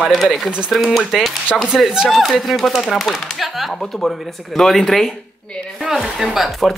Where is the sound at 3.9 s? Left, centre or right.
Centre.